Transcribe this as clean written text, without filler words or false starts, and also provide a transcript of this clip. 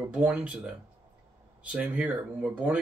We're born into them. Same here. When we're born